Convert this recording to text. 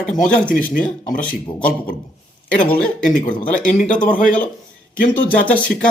একটা মজার জিনিস নিয়ে আমরা শিখবো, গল্প করব, এটা বলে এন্ডিং করে দেবো। তাহলে এন্ডিংটা তোমার হয়ে গেল। কিন্তু যা যা শেখা।